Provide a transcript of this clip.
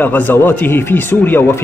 غزواته في سوريا وفي.